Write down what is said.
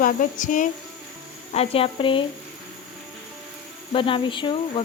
સ્વાગત છે. આજે આપણે બનાવીશું.